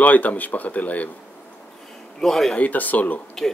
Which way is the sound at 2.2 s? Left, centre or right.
Centre.